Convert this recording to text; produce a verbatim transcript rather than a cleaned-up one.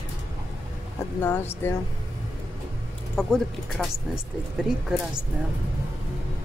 Однажды. Погода прекрасная стоит, прекрасная.